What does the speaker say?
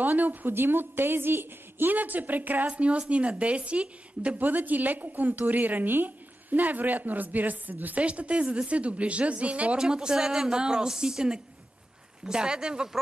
Е необходимо тези иначе прекрасни устни на Деси да бъдат и леко контурирани? Най-вероятно, разбира се, се досещате, за да се доближат до формата на устните на... Последен въпрос.